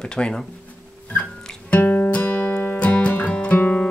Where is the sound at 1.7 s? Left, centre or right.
Left.